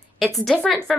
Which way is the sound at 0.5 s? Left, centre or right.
Centre.